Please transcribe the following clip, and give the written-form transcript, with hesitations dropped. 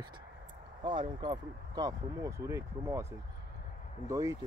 Are un cap frumos, urechi frumoase, îndoite.